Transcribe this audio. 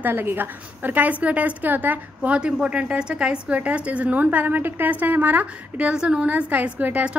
पता लगेगा। और chi square test क्या होता है, बहुत इंपॉर्टेंट टेस्ट है। Chi square test is non parametric test है हमारा, it is also known as chi square test.